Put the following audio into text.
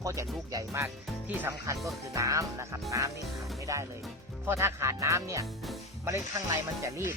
ก็จะลูกใหญ่มากที่สำคัญก็คือน้ำนะครับ น้ำนี่ขาดไม่ได้เลย เพราะถ้าขาดน้ำเนี่ย เมล็ดข้างในมันจะรีบ